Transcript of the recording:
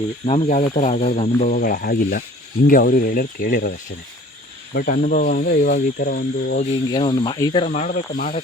ನಮ್ಗೆ ಯಾವುದೇ ಥರ ಆಗದ ಅನುಭವಗಳು ಆಗಿಲ್ಲ. ಹಿಂಗೆ ಅವ್ರು ಇವ್ರು ಹೇಳೋದು ಕೇಳಿರೋದು ಅಷ್ಟೇ. ಬಟ್ ಅನುಭವ ಅಂದರೆ ಇವಾಗ ಈ ಥರ ಒಂದು ಹೋಗಿ ಹಿಂಗೆ ಏನೋ ಒಂದು ಈ ಥರ ಮಾಡಬೇಕು. ಮಾಡೋಕ್ಕೆ.